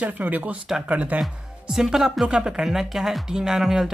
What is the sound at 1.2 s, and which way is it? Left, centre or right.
Speech, centre.